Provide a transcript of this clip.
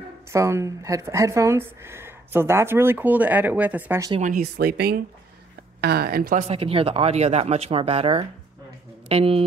Phone headphones. So that's really cool to edit with, especially when he's sleeping. And plus I can hear the audio that much more better. And